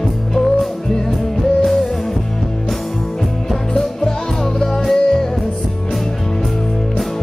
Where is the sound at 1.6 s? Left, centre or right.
Centre.